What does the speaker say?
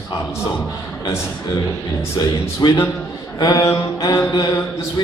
Allsång, as we say in Sweden. And the Swedish